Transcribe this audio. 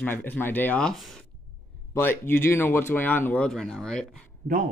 It's my day off. But you do know what's going on in the world right now, right? No.